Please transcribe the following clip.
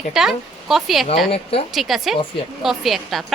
একটা কফি একটা, ঠিক আছে, কফি একটা।